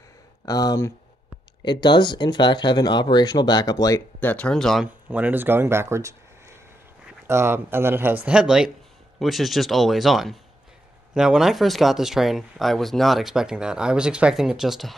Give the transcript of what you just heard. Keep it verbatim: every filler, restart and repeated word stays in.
Um, it does, in fact, have an operational backup light that turns on when it is going backwards. Um, and then it has the headlight, which is just always on. Now, when I first got this train, I was not expecting that. I was expecting it just to